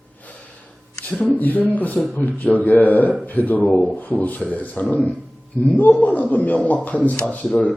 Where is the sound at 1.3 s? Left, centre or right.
Left.